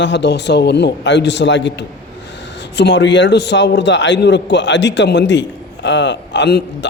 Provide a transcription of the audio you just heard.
ದಾಸೋಹವನ್ನು ಆಯೋಜಿಸಲಾಗಿತ್ತು. ಸುಮಾರು 2500ಕ್ಕೂ ಅಧಿಕ ಮಂದಿ.